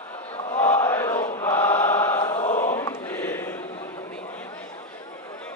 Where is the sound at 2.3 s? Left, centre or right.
Left.